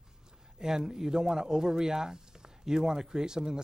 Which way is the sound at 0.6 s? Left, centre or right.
Right.